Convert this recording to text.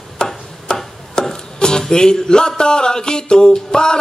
Ila tara kitu.